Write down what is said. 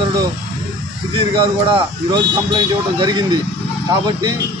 సుధీర్ గారు కూడా ఈరోజు కంప్లైంట్ ఇవ్వడం జరిగింది. కాబట్టి.